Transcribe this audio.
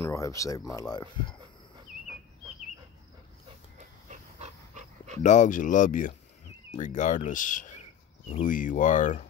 Have saved my life. Dogs will love you regardless of who you are,